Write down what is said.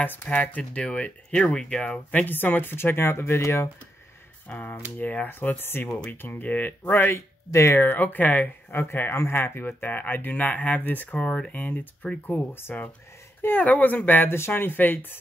Last pack to do it. Here we go. Thank you so much for checking out the video. Yeah, let's see what we can get right there. Okay, I'm happy with that. I do not have this card, and it's pretty cool. So, yeah, that wasn't bad. The Shiny Fates.